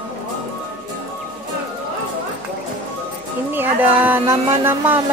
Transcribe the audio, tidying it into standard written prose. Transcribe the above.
Ini ada nama-nama.